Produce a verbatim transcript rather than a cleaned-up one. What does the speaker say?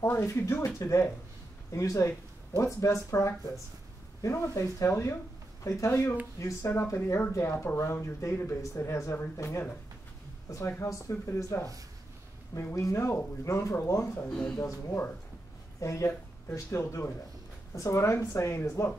Or if you do it today and you say, what's best practice? You know what they tell you? They tell you you set up an air gap around your database that has everything in it. It's like, how stupid is that? I mean, we know, we've known for a long time that it doesn't work, and yet they're still doing it. And so what I'm saying is, look,